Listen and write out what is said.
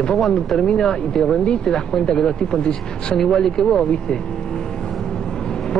Después cuando termina y te rendís, te das cuenta que los tipos son iguales que vos, ¿viste?